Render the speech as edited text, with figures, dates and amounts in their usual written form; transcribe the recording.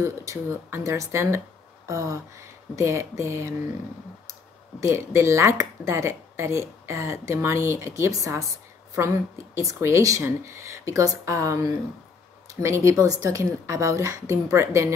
To understand the lack that the money gives us from its creation, because many people is talking about the